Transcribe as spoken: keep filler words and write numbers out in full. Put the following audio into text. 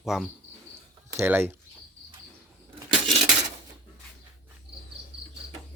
ความ ใช้ไร